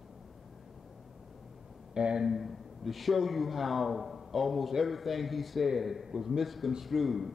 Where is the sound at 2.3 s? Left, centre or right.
Centre.